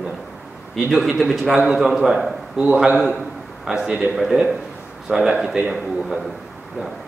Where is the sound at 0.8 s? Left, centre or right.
Centre.